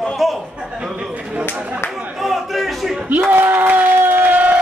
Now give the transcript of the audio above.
Două! 1, 2, 3 și... Yeah!